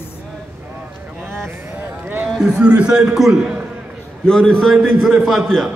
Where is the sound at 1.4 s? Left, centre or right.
Right.